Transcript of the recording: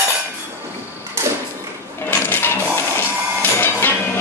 (no speech)